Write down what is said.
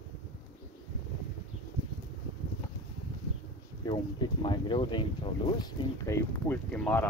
E un pic mai greu de introdus, fiindcă e ultima.